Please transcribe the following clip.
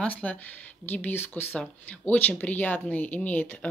Масло гибискуса. Очень приятный имеет